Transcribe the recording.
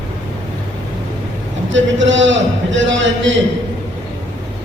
आमचे मित्र विजयराव यांनी.